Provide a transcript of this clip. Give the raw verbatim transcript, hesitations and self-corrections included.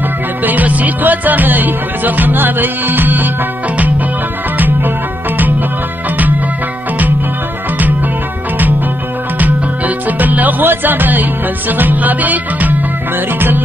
ልበይ ወሲድ ኮዛመይ ጉዕዞ خنابي እጽበለኹ ወዛመይ መልሲ ኽሃቢ መሪፀ።